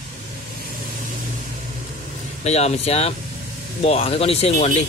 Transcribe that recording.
Bây giờ mình sẽ bỏ cái con IC nguồn đi.